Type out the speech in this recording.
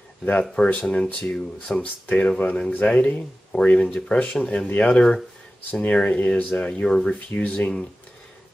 that person into some state of an anxiety or even depression. And the other scenario is you're refusing